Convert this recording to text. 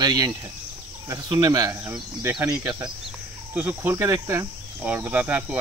Variant है, ऐसा सुनने में आया है, हमें देखा नहीं कैसा है। तो उसको खोल के देखते हैं और बताते हैं आपको।